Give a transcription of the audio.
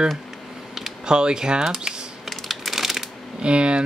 Polycaps, and